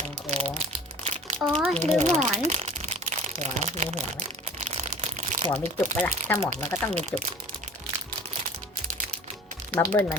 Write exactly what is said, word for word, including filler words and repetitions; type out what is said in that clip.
โค้ง อ๋อหรือหมอน ๆหัวมีหัวไหมหัวมีจุกปะล่ะ ถ้าหมอนมันก็ต้องมีจุก bubble มัน